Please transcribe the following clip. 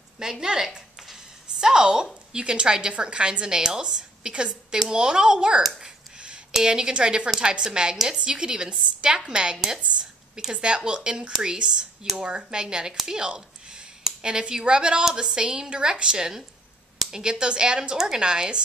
Magnetic. So you can try different kinds of nails because they won't all work. And you can try different types of magnets. You could even stack magnets because that will increase your magnetic field. And if you rub it all the same direction and get those atoms organized,